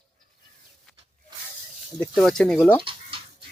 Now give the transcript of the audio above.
দেখতে পাচ্ছেন এগুলো।